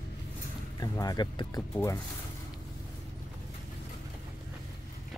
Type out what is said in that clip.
നമ്മളകത്തേക്ക് പോവാണ്.